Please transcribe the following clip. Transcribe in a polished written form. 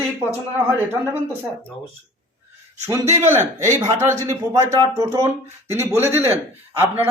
পছন্দ না হয় রিটার্ন নেবেন তো স্যার? অবশ্যই। শুনতেই পেলেন, এই ভাটার যিনি প্রোপাইটার টোটন, তিনি বলে দিলেন আপনারা।